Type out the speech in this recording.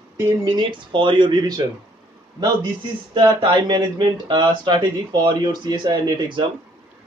10 minutes for your revision. Now this is the time management strategy for your CSIR NET exam.